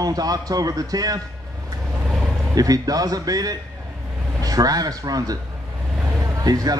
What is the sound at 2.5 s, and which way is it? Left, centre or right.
A man's voice, right.